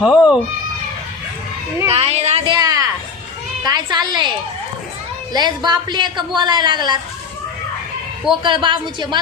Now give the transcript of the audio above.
हो. काय दाद्या, काय चाललंय? लयच बापले का बोलायला लागलात पोकळ बाबूचे.